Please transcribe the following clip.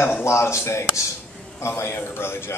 Have a lot of things on my younger brother Josh.